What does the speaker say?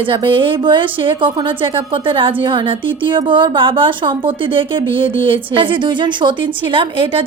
যাবে। এই বয়সে সে কখনো চেক আপ করতে রাজি হয় না। তৃতীয় বউর বাবা সম্পত্তি দেখে বিয়ে দিয়েছে। যে দুইজন সতীন ছিলাম, এটা।